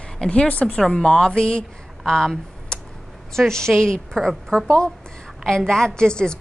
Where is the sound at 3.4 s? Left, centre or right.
Centre.